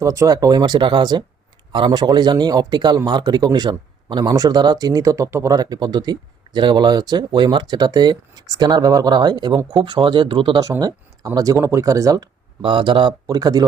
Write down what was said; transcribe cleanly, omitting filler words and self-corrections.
পাচ্ছ একটা OMR sheet রাখা আছে। আর আমরা সকলেই জানি optical mark recognition মানে মানুষের দ্বারা চিহ্নিত তথ্য পড়ার একটি পদ্ধতি, যেটাকে বলা হচ্ছে ওএমআর, যেটাতে স্ক্যানার ব্যবহার করা হয় এবং খুব সহজে দ্রুততার সঙ্গে আমরা যে কোনো পরীক্ষার রেজাল্ট বা যারা পরীক্ষা দিল।